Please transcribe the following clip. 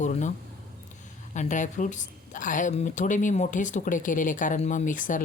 पूर्ण. आणि ड्रायफ्रूट्स आहे थोडे मी मोठेच तुकडे केलेले, कारण मग मिक्सर.